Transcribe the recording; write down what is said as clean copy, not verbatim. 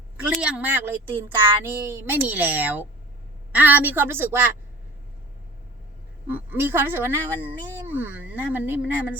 เกลี้ยงมากเลยตีนกานี่ไม่มีแล้ว มีความรู้สึกว่าหน้ามันนิ่มหน้ามันนิ่มหน้ามัน